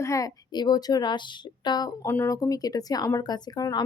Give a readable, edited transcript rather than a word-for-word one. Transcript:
হ্যাঁ, এবছর রাসটা অন্যরকমই কেটেছে আমার কাছে, কারণ।